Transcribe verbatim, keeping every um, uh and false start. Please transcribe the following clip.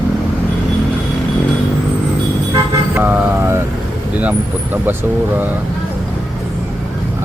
Ah, dinampot na basura.